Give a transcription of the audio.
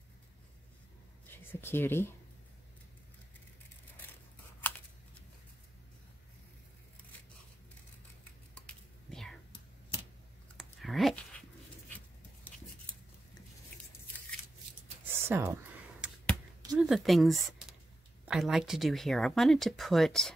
She's a cutie. There. All right. So, one of the things I like to do here, I wanted to put